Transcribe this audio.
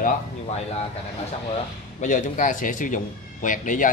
Đó, như vậy là cài đặt lại xong rồi đó. Bây giờ chúng ta sẽ sử dụng quẹt để ra.